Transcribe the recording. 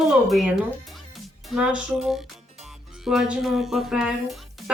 Половину нашого складеного паперу.